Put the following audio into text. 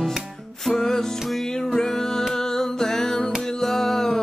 First we run, then we love.